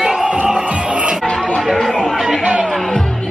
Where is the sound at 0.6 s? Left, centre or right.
Right.